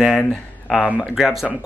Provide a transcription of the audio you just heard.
Then grab something.